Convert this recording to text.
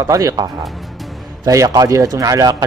طريقها، فهي قادرة على.